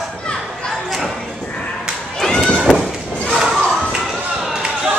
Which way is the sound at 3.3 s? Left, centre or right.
Centre.